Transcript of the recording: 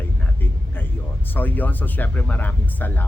Natin ngayon. So yon, so syempre maraming salamat.